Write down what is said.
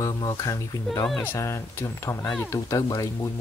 មើលមកខាងនេះវិញម្ដងដោយសារធម្មតាជាទូទៅបារីមួយ។